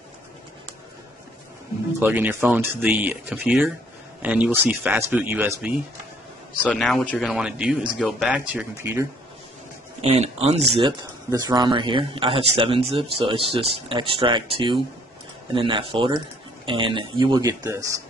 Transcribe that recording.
Plug in your phone to the computer, and you will see Fastboot USB. So now what you're going to want to do is go back to your computer and unzip this ROM right here. I have 7 zip, so it's just extract 2 and then that folder, and you will get this.